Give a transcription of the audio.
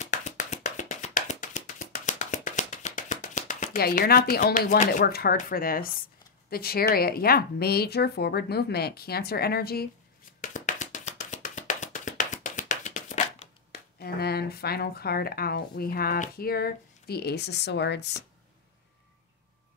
Yeah, you're not the only one that worked hard for this. The Chariot, yeah, major forward movement. Cancer energy. And then final card out, we have here the Ace of Swords.